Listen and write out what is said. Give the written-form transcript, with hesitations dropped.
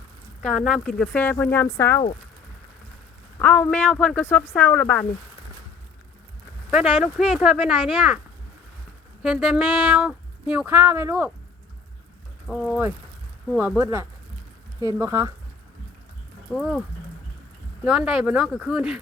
กาน้ำกินกาแฟเพิ่นยามเช้า เอาแมวเพิ่นก็ซบเซาละบาดนี้ ไปไหนลูกพี่เธอไปไหนเนี่ย เห็นแต่แมว หิวข้าวไหมลูก โอ้ย หัวเบิดแหละ เห็นบ่คะ โอ้ นอนได้บ่เนาะกลางคืน